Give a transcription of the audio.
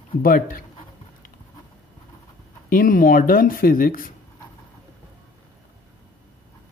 But in modern physics,